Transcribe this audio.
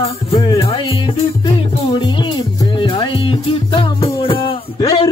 ब्याही दित्ती कुड़ी, ब्याही दित्ता मुड़ा।